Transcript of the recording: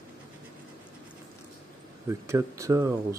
Le 14.